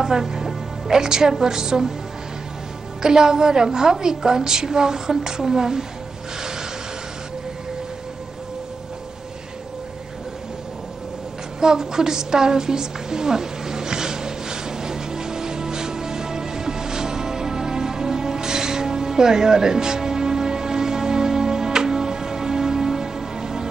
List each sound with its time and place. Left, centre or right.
0.0 s music: centre
1.4 s a woman's voice: centre
3.0 s a woman's voice: right
11.6 s a sound: right